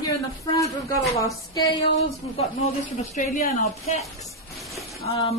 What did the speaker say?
Here in the front, we've got all our scales. We've got all this from Australia and our PEX.